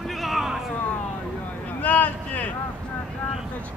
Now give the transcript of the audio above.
Пенальти!